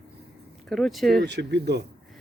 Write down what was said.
Коротше, Короче, біда.